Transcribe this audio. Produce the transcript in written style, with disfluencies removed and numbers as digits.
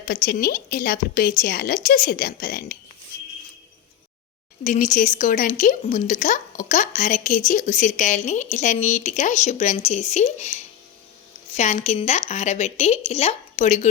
పచ్చడిని ఎలా ప్రిపేర్ చేయాలో చూసేద్దాం పదండి. దీన్ని చేసుకోవడానికి ముందుగా ఒక అర కేజీ ఉసిరికాయల్ని ఇలా నీట్గా శుభ్రం చేసి ఫ్యాన్ కింద ఆరబెట్టి ఇలా పొడి.